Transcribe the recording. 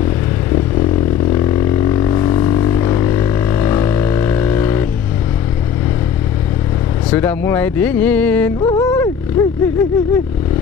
Sudah mulai dingin.